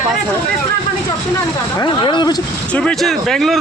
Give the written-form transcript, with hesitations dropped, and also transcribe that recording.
చూపిస్తున్నాను, చెప్తున్నాను కదా. ఏడ చూపించి చూపించి బెంగళూరు.